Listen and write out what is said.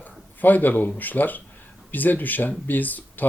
Faydalı olmuşlar. Bize düşen biz.